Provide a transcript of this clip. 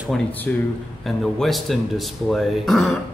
22 and the Western display.